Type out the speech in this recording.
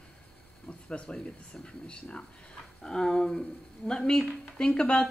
What's the best way to get this information out? Let me think about